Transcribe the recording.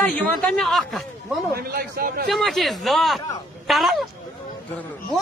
یہِ وَن تہٕ مےٚ اکھ کَتھ۔ ژےٚ ما چھے ذات ٹرل؟